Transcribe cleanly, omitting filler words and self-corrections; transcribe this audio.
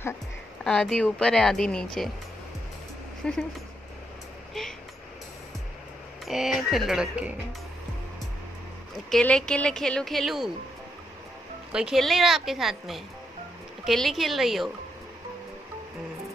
आधी ऊपर है आधी नीचे। ए फिर लुढ़क के। अकेले अकेले खेलू खेलू, कोई खेल नहीं रहा आपके साथ में, अकेले खेल रही हो।